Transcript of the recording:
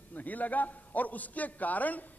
नहीं लगा और उसके कारण।